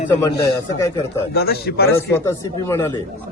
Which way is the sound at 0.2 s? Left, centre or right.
Centre.